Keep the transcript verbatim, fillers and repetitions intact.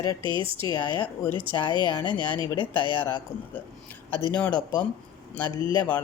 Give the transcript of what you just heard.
ടേസ്റ്റിയായ ഒരു ചായയാണ് ഞാനിവിടെ തയ്യാറാക്കുന്നത്. അതിനോടൊപ്പം നല്ല.